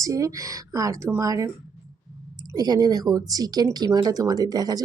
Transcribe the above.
আর তোমার এখানে দেখো চিকেন কিমাটা তোমাদের দেখাচ্ছে।